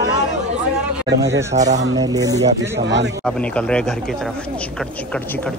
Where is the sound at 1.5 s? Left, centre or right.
Right.